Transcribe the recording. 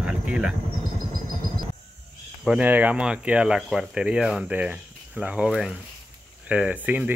Alquila. Bueno, ya llegamos aquí a la cuartería donde la joven Cindy.